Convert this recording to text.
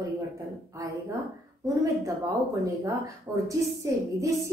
परिवर्तन आएगा, उनमें दबाव बनेगा और जिससे विदेशी।